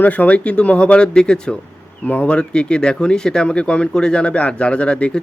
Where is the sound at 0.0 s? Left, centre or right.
Left.